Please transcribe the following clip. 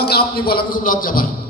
আমাকে আপনি বলা, আমি খুব লজ্জা পাই।